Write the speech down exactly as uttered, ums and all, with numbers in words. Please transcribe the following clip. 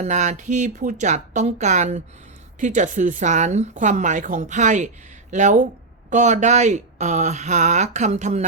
นาที่ผู้จัดต้องการ ที่จะสื่อสารความหมายของไพ่แล้วก็ได้หาคำทำนาย